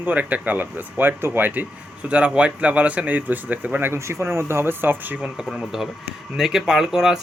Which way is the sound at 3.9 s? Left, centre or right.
Right.